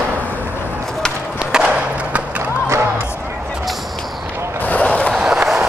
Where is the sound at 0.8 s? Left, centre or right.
Centre.